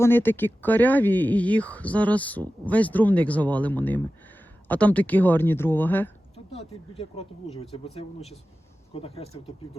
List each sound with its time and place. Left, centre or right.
0.0 s speech: centre
6.3 s speech: centre